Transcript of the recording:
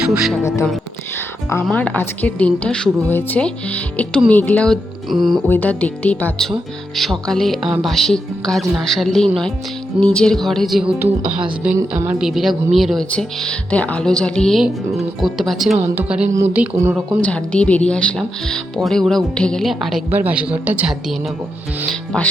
সুস্বাগতম। আমার আজকের দিনটা শুরু হয়েছে একটু মেঘলা ওয়েদার দেখতেই পাচ্ছ। সকালে বাসি কাজ না সারলেই নয়, নিজের ঘরে যেহেতু হাজব্যান্ড আমার বেবিরা ঘুমিয়ে রয়েছে, তাই আলো জ্বালিয়ে করতে পারছি না। অন্ধকারের মধ্যেই কোনো রকম ঝাড় দিয়ে বেরিয়ে আসলাম। পরে ওরা উঠে গেলে আরেকবার বাসি ঘরটা ঝাড় দিয়ে নেব। পাশে।